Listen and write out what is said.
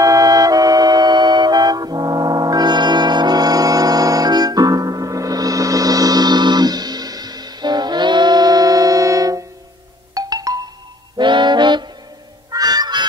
(no speech)